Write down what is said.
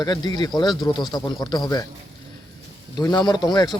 Degree college দ্রুত স্থাপন করতে হবে। 2 নম্বর tongo 100।